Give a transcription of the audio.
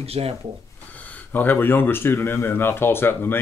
Example. I'll have a younger student in there and I'll toss out the name.